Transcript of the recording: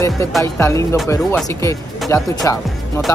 De este país tan lindo, Perú. Así que ya tú sabes. No.